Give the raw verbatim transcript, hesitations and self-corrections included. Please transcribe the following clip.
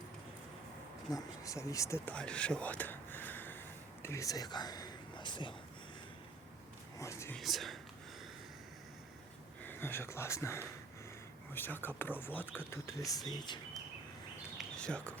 Нам залізти далі. От. Дивіться, яка масива. Ось дивіться. Дуже класно. Ось всяка проводка тут висить. Всяка.